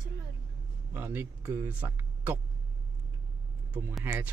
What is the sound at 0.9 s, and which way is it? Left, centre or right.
Speech, centre.